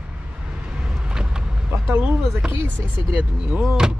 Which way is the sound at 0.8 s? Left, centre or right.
Centre.